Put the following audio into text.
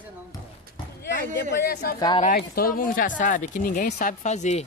Gente, depois é só Caralho, todo mundo já sabe que ninguém sabe fazer.